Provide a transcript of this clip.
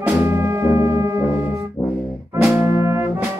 (no speech)